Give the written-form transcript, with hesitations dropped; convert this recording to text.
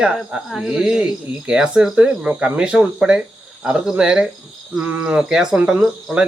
ഈ കേസെടുത്ത് കമ്മീഷൻ ഉൾപ്പെടെ അവർക്ക് നേരെ കേസുണ്ടെന്ന് ഉള്ള.